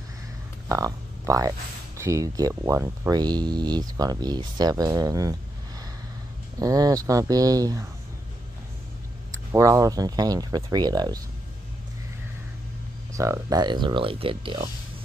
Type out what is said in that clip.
Buy two, get one free. It's going to be $7. It's going to be $4 and change for three of those. So that is a really good deal.